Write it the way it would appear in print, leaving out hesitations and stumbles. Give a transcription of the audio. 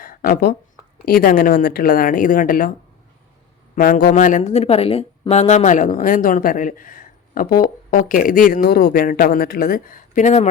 അപ്പോൾ ഇതങ്ങനെ വന്നിട്ടുള്ളതാണ്. ഇത് കണ്ടല്ലോ, മാങ്കോമാല എന്തിനു പറയല്, മാങ്ങാമാല അങ്ങനെ എന്തോണ് പറയല്. അപ്പോൾ ഓക്കെ, ഇത് 200 രൂപയാണ് കേട്ടോ വന്നിട്ടുള്ളത്. പിന്നെ നമ്മൾ